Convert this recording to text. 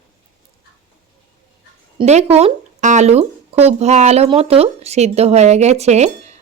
দেখুন, আলু খুব ভালো মতো সিদ্ধ হয়ে গেছে।